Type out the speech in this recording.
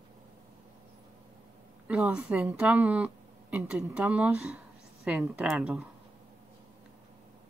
Lo centramos, intentamos centrarlo.